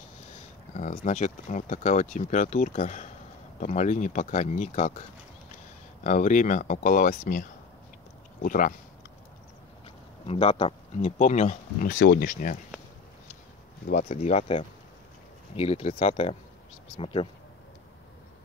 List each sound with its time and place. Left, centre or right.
0.7 s speech: left
6.0 s speech: left
10.2 s speech: left
13.8 s speech: left